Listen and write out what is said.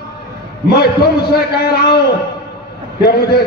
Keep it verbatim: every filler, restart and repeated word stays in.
मैं तुमसे कह रहा हूं कि मुझे।